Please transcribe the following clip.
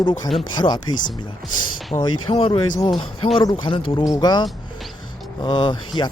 가는 바로 앞에 있습니다. 이 평화로에서 평화로로 가는 도로가 이